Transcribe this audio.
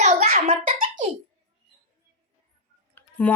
আমার তাতে কি?